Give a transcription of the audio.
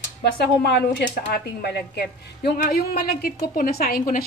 Basta humalo siya sa ating malagkit. Yung malagkit ko po, nasaing ko na.